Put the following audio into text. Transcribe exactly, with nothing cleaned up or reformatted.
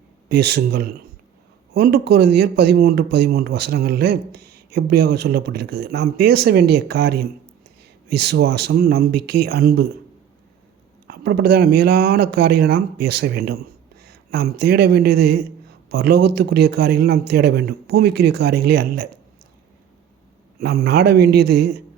பேசுங்கள். ஒன்று கொரிந்தியர் பதிமூன்று பதிமூன்று வசனங்களில் எப்படியாக சொல்லப்பட்டிருக்குது. நாம் பேச வேண்டிய காரியம் விசுவாசம், நம்பிக்கை, அன்பு, அப்படிப்பட்டதான மேலான காரியங்களை நாம் பேச வேண்டும். நாம் தேட வேண்டியது பரலோகத்துக்குரிய காரியங்களை நாம் தேட வேண்டும், பூமிக்குரிய காரியங்களே அல்ல. நாம் நாட வேண்டியது.